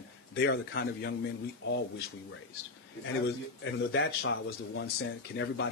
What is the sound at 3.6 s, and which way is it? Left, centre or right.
A man's voice, left.